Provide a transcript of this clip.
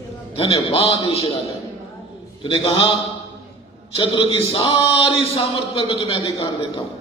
धन्यवाद यीशु राजा। तूने कहा शत्रु की सारी सामर्थ्य पर मैं तुम्हें अधिकार देता हूं।